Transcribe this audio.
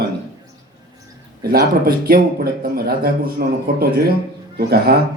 એટલે આપણે પછી કેવું પડે કે તમે રાધા કૃષ્ણનો ફોટો જોયો? તો કે હા.